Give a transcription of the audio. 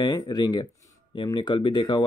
Ring है, ये हमने कल भी देखा हुआ।